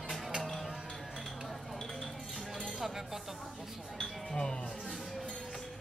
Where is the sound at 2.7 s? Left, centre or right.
Centre.